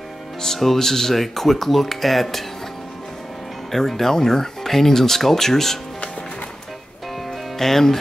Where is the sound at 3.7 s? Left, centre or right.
Centre.